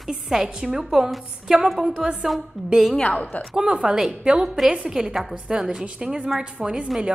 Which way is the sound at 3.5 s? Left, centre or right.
Centre.